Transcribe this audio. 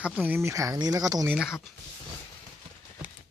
ครับตรงนี้มีแผงนี้แล้วก็ตรงนี้นะครับ